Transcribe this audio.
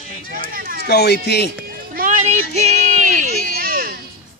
Let's go, EP. Come on, EP!